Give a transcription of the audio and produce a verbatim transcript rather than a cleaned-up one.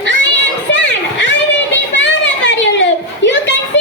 I am sand. I will be wherever you look. You can see.